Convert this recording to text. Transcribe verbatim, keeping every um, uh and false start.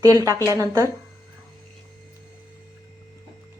तेल टाकल्यानंतर.